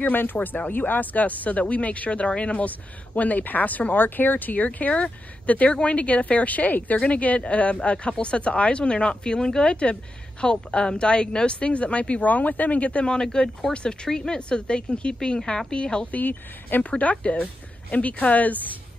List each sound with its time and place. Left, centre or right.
0.0 s speech: left
13.1 s speech: centre
16.1 s speech: left
17.0 s speech: left